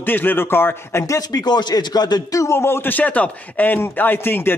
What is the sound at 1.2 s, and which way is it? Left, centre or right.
Speech, left.